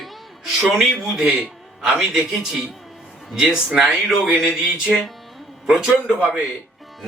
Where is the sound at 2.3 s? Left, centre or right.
Centre.